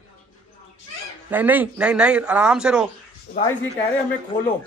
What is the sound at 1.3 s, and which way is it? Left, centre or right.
A man's voice, centre.